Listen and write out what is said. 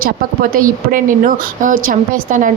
చెప్పకపోతే ఇప్పుడే నిన్ను చంపేస్తానంటూ.